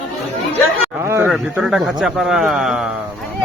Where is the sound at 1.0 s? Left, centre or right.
Right.